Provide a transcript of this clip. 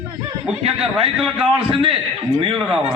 ముఖ్యంగా రైతులకు కావాల్సింది నీళ్లు కావాలి.